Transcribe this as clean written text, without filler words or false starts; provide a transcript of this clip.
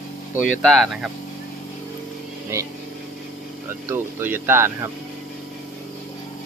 โตโยต้านะครับ นี่ รถตู้โตโยต้านะครับ